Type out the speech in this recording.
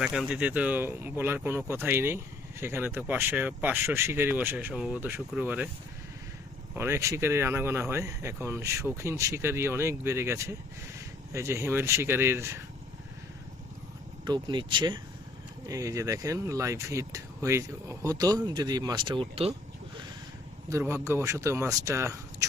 তারাকান্দিতে তো বলার কোনো কথাই নেই, সেখানে তো 500 শিকারি বসে সম্ভবত শুক্রবারে। অনেক শিকারির আনাগোনা হয়। এখন শৌখিন শিকারি অনেক বেড়ে গেছে। এই যে হিমেল শিকারির টোপ নিচ্ছে, এই যে দেখেন লাইভ হিট হয়ে হতো যদি মাছটা উঠতো। দুর্ভাগ্যবশত মাছটা।